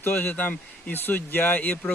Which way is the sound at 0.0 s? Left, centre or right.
Left.